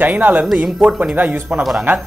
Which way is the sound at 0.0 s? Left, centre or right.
Right.